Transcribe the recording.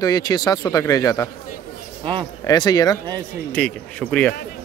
तो ये 600-700 तक रह जाता। हाँ ऐसे ही है ना? ऐसे ही। ठीक है, शुक्रिया।